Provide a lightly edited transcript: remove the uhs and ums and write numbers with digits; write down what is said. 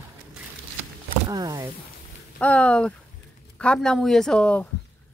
아이고. 감나무 위에서.